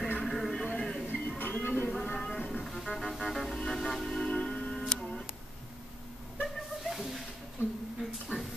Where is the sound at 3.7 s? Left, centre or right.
Centre.